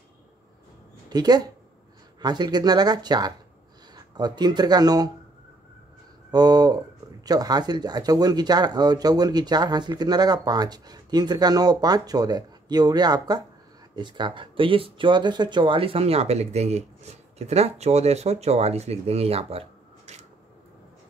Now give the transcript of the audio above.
ठीक है, हासिल कितना लगा 4, और 3 त्रिका 9, और हासिल 54 की 4, 54 की 4, हासिल कितना लगा 5, 3 त्रिका 9 5 14, ये हो गया आपका इसका। तो ये 1444 हम यहाँ पे लिख देंगे, कितना 1444 लिख देंगे यहाँ पर।